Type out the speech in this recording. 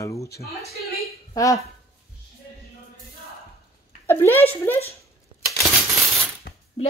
Luce. ماما تكلمي. آه بلاش بلاش.